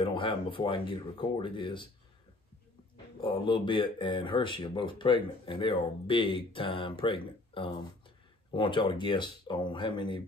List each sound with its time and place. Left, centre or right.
0.0 s speech: centre
3.2 s speech: centre